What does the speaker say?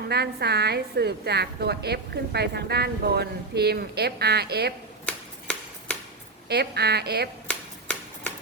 ด้านซ้ายสืบจากตัว F ขึ้นไปทางด้านบน พิมพ์ FRF FRF.